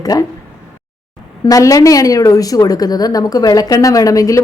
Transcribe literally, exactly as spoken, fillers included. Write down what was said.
നല്ലെണ്ണയാണ് ഞാനിവിടെ ഒഴിച്ചു കൊടുക്കുന്നത്. നമുക്ക് വിളക്കെണ്ണ വേണമെങ്കിലും.